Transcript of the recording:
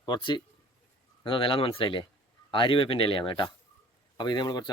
കുറച്ച് എന്താ നിലന്ന് മനസ്സിലായില്ലേ? ആര്യവേപ്പിന്റെ ഇലയാണ് കേട്ടോ. അപ്പോൾ ഇത് നമ്മൾ കുറച്ച്.